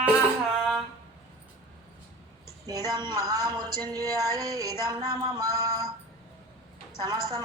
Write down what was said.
ఇదం మహామృత్యుంజయాయ ఇదం నమః. సమస్త.